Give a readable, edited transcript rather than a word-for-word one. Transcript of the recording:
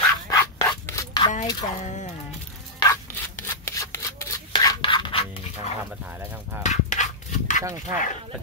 ได้จ้า นี่ช่างภาพมาถ่ายแล้วช่างภาพ ช่างภาพ